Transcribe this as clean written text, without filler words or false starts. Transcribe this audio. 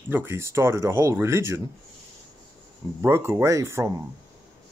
Look, he started a whole religion, broke away from